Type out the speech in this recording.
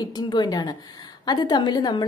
Meeting point ആണ്. അത് തമ്മിൽ നമ്മൾ